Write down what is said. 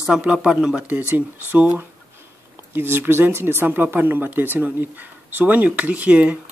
Sampler pad number 13. So it is representing the sampler pad number 13 on it. So when you click here,